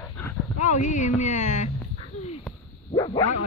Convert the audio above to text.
Oh, him, yeah.